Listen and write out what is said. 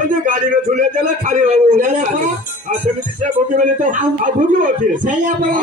ଗାଡ଼ିରେ ଝୁଲେଇ ଦେଲେ ଖାଲି ବାବୁ। ଆଉ ସେମିତି ସେ ଭୋଗିବେନି ତ ଆଉ ଭୋଗିବ କିଏ? ସେଇଆ ପରା।